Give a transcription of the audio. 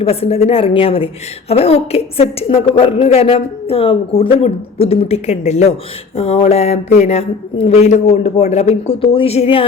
ബസ്സുണ്ട്, അതിന് ഇറങ്ങിയാൽ മതി. അപ്പോൾ ഓക്കെ സെറ്റ് എന്നൊക്കെ പറഞ്ഞു. കാരണം കൂടുതൽ ബുദ്ധിമുട്ടിക്കണ്ടല്ലോ ഓളെ, പിന്നെ വെയിൽ കൊണ്ട് പോകണ്ടല്ലോ. അപ്പോൾ എനിക്ക് തോന്നി ശരിയാണ്.